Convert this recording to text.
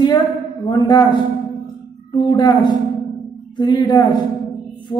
Here 1 dash, 2 dash, 3 dash, 4.